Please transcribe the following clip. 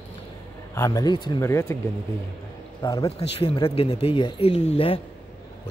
عملية المرايات الجانبية، العربيات ما كانش فيها مرايات جانبية إلا.